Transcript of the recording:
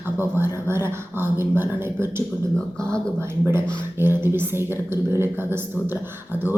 அப்போ வர வர ஆவின் பலனை பெற்றுக்கொண்டு உமக்காக பயன்பட நீர் உதவி செய்கிற கிருபைகளுக்காக ஸ்தோத்திரம். அதோடு.